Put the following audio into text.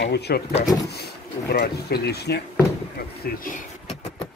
Могу четко убрать все лишнее, отсечь.